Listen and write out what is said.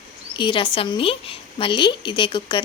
ఈ రసంని మళ్ళీ ఇదే కుక్కర్.